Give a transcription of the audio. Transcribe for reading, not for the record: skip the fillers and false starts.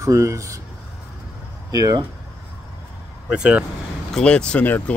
Cruise here with their glitz and their